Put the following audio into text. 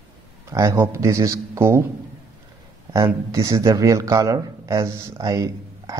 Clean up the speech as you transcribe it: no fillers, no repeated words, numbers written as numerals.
I hope this is cool, and this is the real color as I